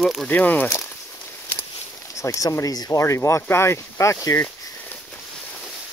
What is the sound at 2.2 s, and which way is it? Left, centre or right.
Speech, left.